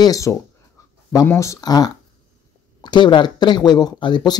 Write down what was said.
Queso. Vamos a quebrar 3 huevos a depositar.